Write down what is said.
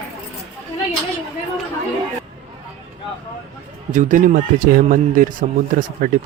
जीवदानी मातेचे हे मंदिर समुद्र सपाटी.